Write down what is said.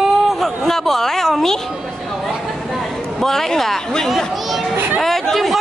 Nggak boleh, Omi? Boleh nggak? Cium.